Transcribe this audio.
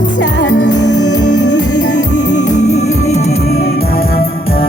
자니.